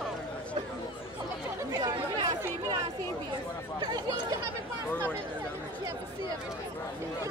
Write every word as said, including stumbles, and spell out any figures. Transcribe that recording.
Me not see, me not see face. You have it.